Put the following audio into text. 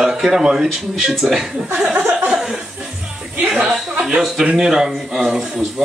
Katera ima večje mišice? Jaz treniram fuzbal.